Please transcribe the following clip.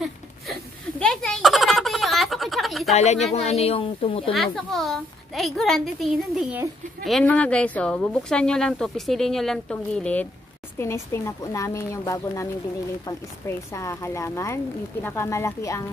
Guys, naigurante yung aso ko tsaka yung isa kong Kala niyo kung ano yung tumutunog. Yung aso ko, naigurante tingin ng tingin. Ayan mga guys, oh, bubuksan nyo lang to, pisilin nyo lang tong gilid. Tinesting na po namin yung bago namin biniling pang-spray sa halaman. Yung pinakamalaki ang